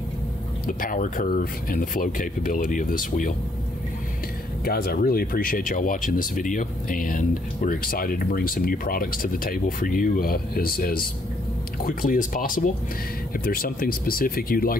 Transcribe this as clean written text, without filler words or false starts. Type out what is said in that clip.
The power curve and the flow capability of this wheel. Guys, I really appreciate y'all watching this video, and we're excited to bring some new products to the table for you as quickly as possible. If there's something specific you'd like